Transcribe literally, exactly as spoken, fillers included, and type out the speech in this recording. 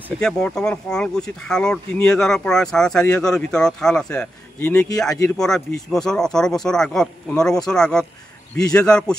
এতিয়া বৰ্তমান শুৱালকুছিত শালৰ তিনি হাজাৰৰ পৰা চাৰে চাৰি হাজাৰৰ ভিতৰত শাল আছে, যি নেকি আজিৰ পৰা বিছ বছৰ, ওঠৰ বছৰ আগত, পোন্ধৰ বছৰ আগত বিছ হাজাৰ।